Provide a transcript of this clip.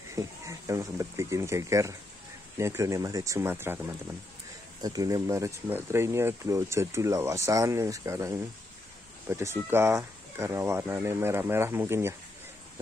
Yang sempat bikin geger. Ini aglonema red Sumatera teman-teman. Aglonema red Sumatera ini aglo jadul lawasan yang sekarang pada suka karena warnanya merah-merah mungkin ya.